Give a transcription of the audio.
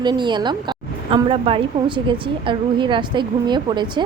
নিয়ে এলাম। আমরা বাড়ি পৌঁছে গেছি আর রুহি রাস্তায় ঘুমিয়ে পড়েছে।